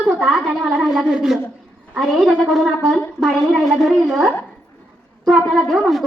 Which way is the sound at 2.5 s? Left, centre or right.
Centre.